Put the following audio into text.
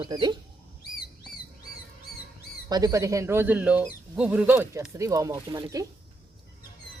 అవుతుంది. 10-15 రోజుల్లో గుబురుగా వచ్చేస్తుంది వామాకు మనకి.